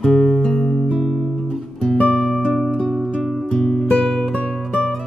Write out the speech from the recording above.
(no speech)